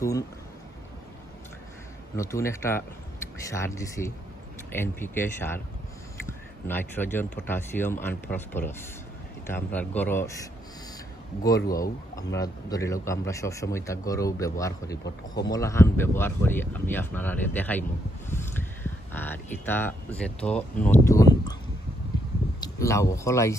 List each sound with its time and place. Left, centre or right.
2.1 s a man's voice: centre
11.7 s a man's voice: centre
15.0 s speech: left
15.5 s a man's voice: centre
18.3 s a sound: centre
19.1 s a man's voice: centre
22.6 s speech: centre